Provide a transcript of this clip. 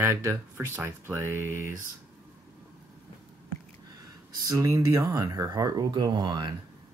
Dagda Forsyth Plays. Celine Dion, Her Heart Will Go On.